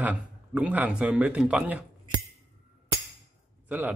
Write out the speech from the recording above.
Hàng đúng hàng rồi mới thanh toán nhé. Rất là.